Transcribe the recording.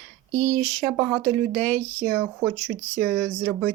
І ще багато людей хочуть зробити.